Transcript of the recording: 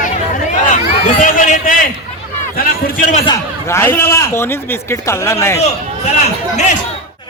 चला, दुसरं कोण येते? चला, खुर्चीवर बसा. बाजूला व्हा. कोणीच बिस्किट खाल्ला नाही. चला, नेक्स्ट.